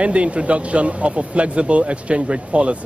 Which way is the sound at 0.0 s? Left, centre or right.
Right.